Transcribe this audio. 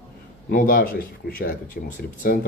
Ну, даже если включая эту тему с ребцентром.